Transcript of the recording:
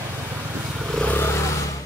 (no speech)